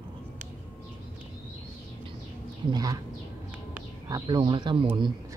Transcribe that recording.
เห็นไหมคะ พับลงแล้วก็หมุน